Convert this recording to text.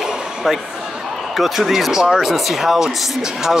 Like, go through these bars and see how